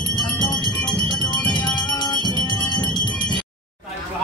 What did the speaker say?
तन्नो विष्णुः प्रचोदयात्.